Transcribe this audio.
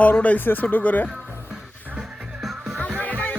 ঘর উঠাইছে ছোট করে।